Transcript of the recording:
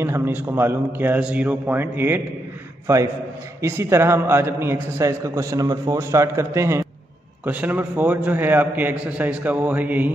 हमने इसको मालूम किया है 0.85। इसी तरह हम आज अपनी एक्सरसाइज का question number 4 start करते हैं। क्वेश्चन नंबर 4 जो है आपके एक्सरसाइज का वो है यही।